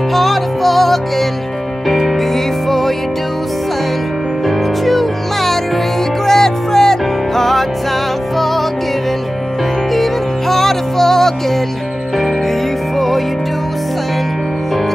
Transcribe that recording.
Harder forgetting before you do something that you might regret, friend. Hard time forgiving, even harder forgetting before you do something.